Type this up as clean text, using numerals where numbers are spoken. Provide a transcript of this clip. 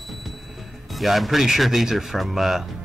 Yeah, I'm pretty sure these are from